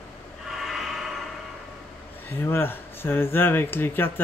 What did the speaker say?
Et voilà, ça va avec les cartes.